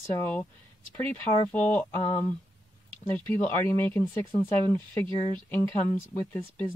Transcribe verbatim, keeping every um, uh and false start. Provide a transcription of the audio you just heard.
So it's pretty powerful. Um, there's people already making six and seven figures incomes with this business.